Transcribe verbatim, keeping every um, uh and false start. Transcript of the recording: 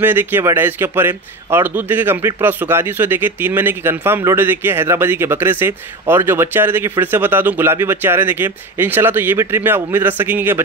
में देखिए वाइड के ऊपर है और दूध देखिए कंप्लीट पूरा सुखा दी। सो देखिए तीन महीने की कंफर्म लोड है देखिए हैदराबादी के बकरे से। और जो बच्चे आ रहे हैं देखिए फिर से बता दूं गुलाबी बच्चे आ रहे हैं देखिए इंशाल्लाह। तो ये भी ट्रिप में आप उम्मीद रख सकेंगे कि।